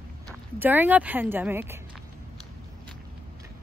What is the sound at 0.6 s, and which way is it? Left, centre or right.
Speech, centre.